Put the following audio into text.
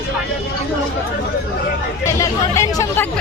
Tension থাকবে।